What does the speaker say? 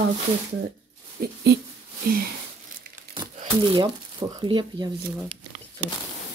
Так, это хлеб. Хлеб я взяла 500.